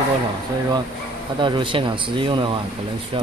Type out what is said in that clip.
多少，所以说他到时候现场实际用的话，可能需要。